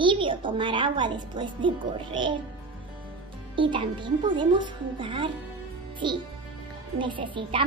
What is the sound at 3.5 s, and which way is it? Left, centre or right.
A woman's voice, centre.